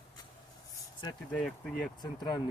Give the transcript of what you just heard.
Це піде як центральний.